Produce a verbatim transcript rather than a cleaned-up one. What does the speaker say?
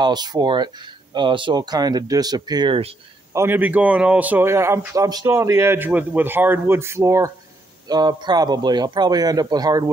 House for it, uh, so it kind of disappears. I'm gonna be going also, I'm, I'm still on the edge with, with hardwood floor, uh, probably. I'll probably end up with hardwood.